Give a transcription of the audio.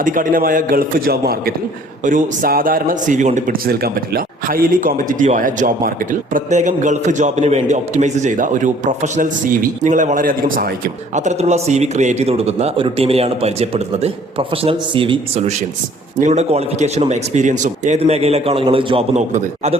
അതികഠിനമായ Gulf job മാർക്കറ്റിൽ ഒരു സാധാരണ CV കൊണ്ട് പിടിച്ചു നിൽക്കാൻ പറ്റില്ല. ഹൈലി കോമ്പറ്റീറ്റീവ് ആയ ജോബ് മാർക്കറ്റിൽ പ്രത്യേകം ഗൾഫ് ജോബിന് വേണ്ടി ഒപ്റ്റിമൈസ് ചെയ്ത ഒരു പ്രൊഫഷണൽ CV നിങ്ങളെ വളരെയധികം സഹായിക്കും. അത്തരത്തിലുള്ള CV create ചെയ്ത് കൊടുക്കുന്ന ഒരു ടീമിനെയാണ് പരിചയപ്പെടുത്തുന്നത്, professional CV solutions. നിങ്ങളുടെ ക്വാളിഫിക്കേഷനും എക്സ്പീരിയൻസും ഏത് മേഖലയിലേക്കാണ് നിങ്ങൾ ജോബ് നോക്കുന്നത്, അത്.